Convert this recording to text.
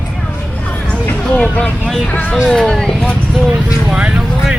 สู้ก็ไม่สู้ มันสู้ไม่ไหวแล้วเว้ย